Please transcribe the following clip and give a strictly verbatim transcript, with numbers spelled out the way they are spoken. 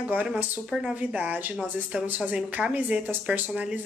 Agora uma super novidade, nós estamos fazendo camisetas personalizadas.